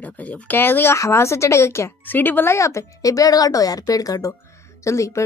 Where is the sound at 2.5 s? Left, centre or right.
Left.